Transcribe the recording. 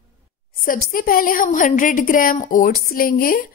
सबसे पहले हम 100 ग्राम ओट्स लेंगे।